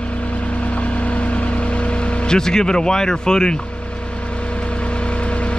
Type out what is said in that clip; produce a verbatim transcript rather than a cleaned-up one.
Just to give it a wider footing.